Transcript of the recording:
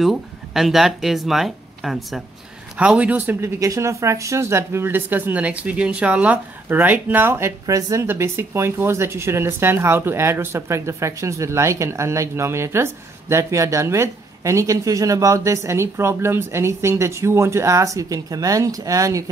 2, and that is my answer. How we do simplification of fractions, that we will discuss in the next video, inshallah. Right now, at present, the basic point was that you should understand how to add or subtract the fractions with like and unlike denominators. That we are done with. Any confusion about this, any problems, anything that you want to ask, you can comment and you can